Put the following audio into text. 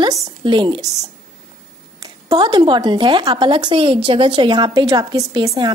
Linnaeus. बहुत important है, आप अलग से एक जगह यहाँ पे जो आपकी स्पेस है यहाँ।